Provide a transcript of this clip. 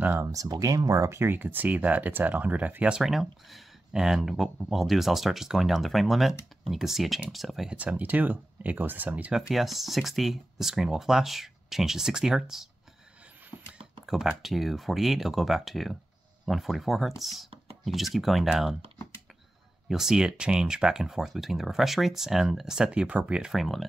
simple game where up here you could see that it's at 100 FPS right now. And what I'll do is I'll start just going down the frame limit and you can see it change. So if I hit 72, it goes to 72 FPS, 60, the screen will flash, change to 60 hertz. Go back to 48, it'll go back to 144 hertz. You can just keep going down. You'll see it change back and forth between the refresh rates and set the appropriate frame limit.